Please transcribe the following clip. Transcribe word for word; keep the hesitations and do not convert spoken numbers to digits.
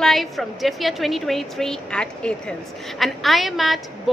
Live from DIFFIA twenty twenty-three at Athens, and I am at